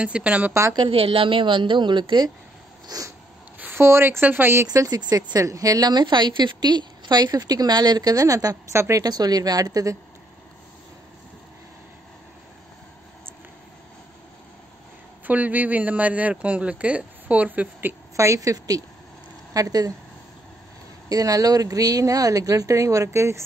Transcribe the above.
இப்போ நம்ம பார்க்குறது எல்லாமே வந்து உங்களுக்கு 4XL, 5XL, 6XL எல்லாமே 550, 550க்கு மேலே இருக்கிறத நான் செப்பரேட்டாக சொல்லிடுவேன். அடுத்தது ஃபுல் வியூ இந்த மாதிரி தான் இருக்கும் உங்களுக்கு. 450, 550. அடுத்தது இது நல்ல ஒரு க்ரீனு, அதில் கிளிட்டரிங் ஒர்க்கு.